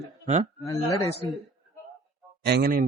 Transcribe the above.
നല്ല ടേസ്റ്റ്. എങ്ങനെയുണ്ട്?